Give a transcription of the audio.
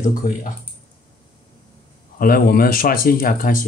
都可以啊。好了，我们刷新一下看。